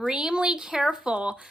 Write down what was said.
Extremely careful.